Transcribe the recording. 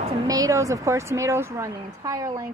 Tomatoes, of course, tomatoes run the entire length.